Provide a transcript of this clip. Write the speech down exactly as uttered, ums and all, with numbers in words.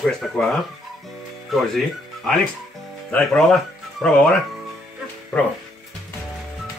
Questa qua, così. Alex, dai, prova, prova ora. Prova.